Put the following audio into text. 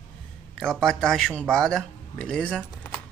Aquela parte tava chumbada, beleza?